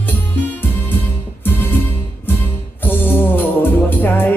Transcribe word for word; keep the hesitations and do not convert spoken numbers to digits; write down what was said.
โอ้ดวงใจ